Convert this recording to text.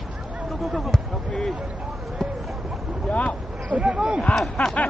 Go, go, go, go. Yeah.